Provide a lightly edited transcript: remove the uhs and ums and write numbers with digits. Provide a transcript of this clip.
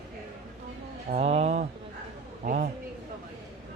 아.